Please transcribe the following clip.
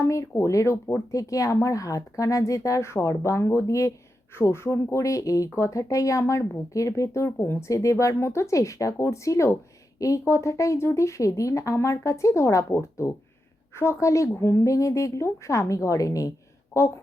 স্বামীর কোলের ওপর থেকে আমার হাতখানা যে তার সর্বাঙ্গ দিয়ে শোষণ করে এই কথাটাই আমার বুকের ভেতর পৌঁছে দেবার মতো চেষ্টা করছিল, এই কথাটাই যদি সেদিন আমার কাছে ধরা পড়ত। সকালে ঘুম ভেঙে দেখলুম স্বামী ঘরে নেই। কখন।